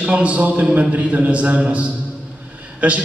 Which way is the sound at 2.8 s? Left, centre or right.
Right.